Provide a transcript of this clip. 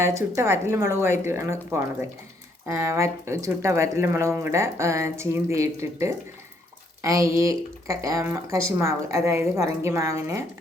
ചുട്ട വറ്റൽമുളകുമായിട്ടാണ് പോണത്. ചുട്ട വറ്റൽമുളകും കൂടെ ചീന്തിയിട്ടിട്ട് ഈ കശുമാവ്, അതായത് പറങ്കി മാവിനെ.